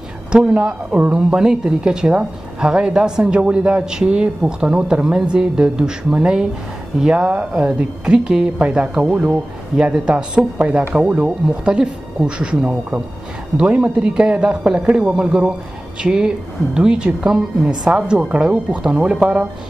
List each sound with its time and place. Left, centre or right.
0.3 s a woman's voice: centre
1.3 s a woman's voice: centre